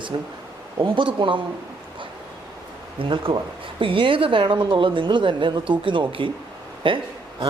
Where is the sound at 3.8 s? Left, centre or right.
Right.